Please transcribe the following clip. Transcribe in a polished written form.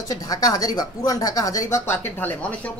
হচ্ছে ঢাকা হাজারিবাগ, পুরান ঢাকা হাজারিবাগ পার্কের ঢালে মনেশ্বর।